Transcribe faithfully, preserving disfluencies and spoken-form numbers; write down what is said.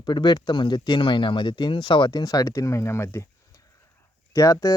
भेटतं, म्हणजे तीन महिन्यामध्ये, तीन सव्वा तीन साडेतीन महिन्यामध्ये. त्यात.